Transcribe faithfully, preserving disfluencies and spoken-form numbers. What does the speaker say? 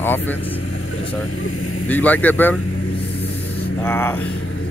Offense? Yes, sir. Do you like that better? Ah. Uh,